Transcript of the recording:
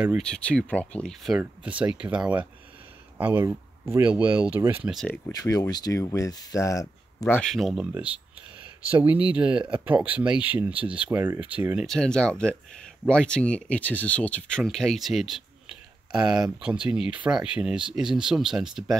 Root of 2 properly for the sake of our real world arithmetic, which we always do with rational numbers. So we need an approximation to the square root of 2, and it turns out that writing it as a sort of truncated continued fraction is in some sense the